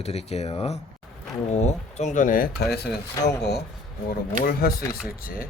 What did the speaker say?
드릴게요. 요거 좀 전에 다이소에서 사온 거 요거로 뭘 할 수 있을지.